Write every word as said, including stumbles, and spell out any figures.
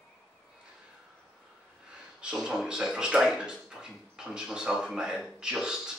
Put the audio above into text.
Sometimes I get so frustrated, I just fucking punch myself in my head just.